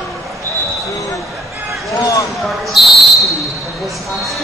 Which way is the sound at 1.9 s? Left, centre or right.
Left.